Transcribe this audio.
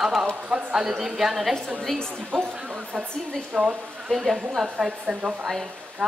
Aber auch trotz alledem gerne rechts und links die Buchten und verziehen sich dort, denn der Hunger treibt es dann doch ein.